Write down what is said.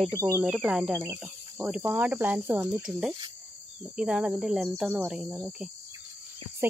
ആയിട്ട് പോകുന്ന ഒരു പ്ലാന്റാണ് കേട്ടോ. അപ്പോൾ ഒരുപാട് പ്ലാന്റ്സ് വന്നിട്ടുണ്ട്. ഇതാണ് അതിന്റെ ലെങ്ത് എന്ന് പറയുന്നത്. ഓക്കെ.